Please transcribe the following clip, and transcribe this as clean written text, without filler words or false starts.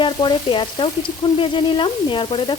দেওয়ার পরে পেঁয়াজটাও কিছুক্ষণ ভেজে নিলাম। নেওয়ার পরে দেখো।